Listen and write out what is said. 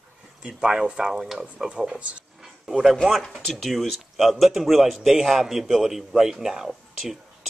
The biofouling of hulls. What I want to do is let them realize they have the ability right now to